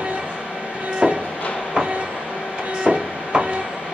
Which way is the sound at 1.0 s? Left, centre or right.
Centre.